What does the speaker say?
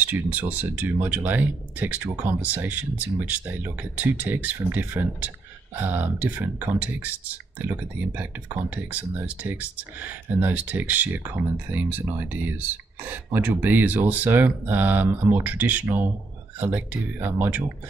Students also do Module A, Textual Conversations, in which they look at two texts from different contexts. They look at the impact of context on those texts, and those texts share common themes and ideas. Module B is also a more traditional elective module.